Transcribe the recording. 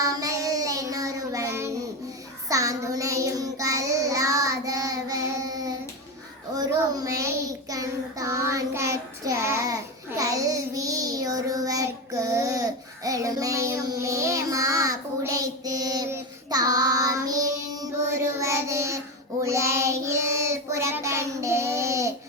என்னொருவன் சாந்துணையும் கல்லாதவர். ஒருமை கண் தான் கற்ற கல்வி ஒருவர்க்கு எழுமையும் மேமா புடைத்து தாமின் உருவது உலகில் புறக்கண்டு.